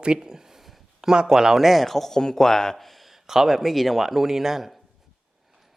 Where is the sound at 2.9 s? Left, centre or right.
Centre.